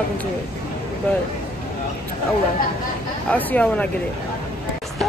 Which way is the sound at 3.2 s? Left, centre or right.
Centre.